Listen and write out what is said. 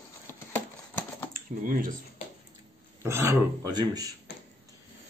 Şimdi bunu yiyeceğiz. Acıymış.